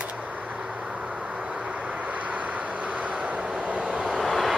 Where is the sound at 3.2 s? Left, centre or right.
Right.